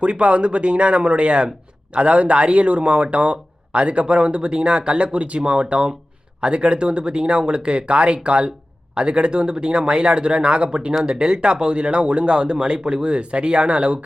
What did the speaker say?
குறிப்பாக வந்து பார்த்திங்கன்னா நம்மளுடைய அதாவது இந்த அரியலூர் மாவட்டம், அதுக்கப்புறம் வந்து பார்த்திங்கன்னா கள்ளக்குறிச்சி மாவட்டம், அதுக்கடுத்து வந்து பார்த்திங்கன்னா உங்களுக்கு காரைக்கால், அதுக்கடுத்து வந்து பார்த்திங்கன்னா மயிலாடுதுறை, நாகப்பட்டினம், இந்த டெல்டா பகுதியிலலாம் ஒழுங்காக வந்து மழைப்பொழிவு சரியான அளவுக்கு.